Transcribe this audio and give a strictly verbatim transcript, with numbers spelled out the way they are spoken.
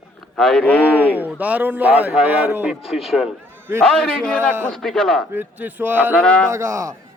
হায় রে, ও, দারুণ লড়াই, বাঘায় আর দারুণ। পিচ্ছি সোহেল। পিচ্চি হায় রে, নিয়ে না সোহেল। কুস্তি খেলা। পিচ্চি সোহেল আপনারা বাঘা।